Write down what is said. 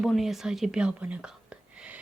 Aboneye sadece bir abone kaldı.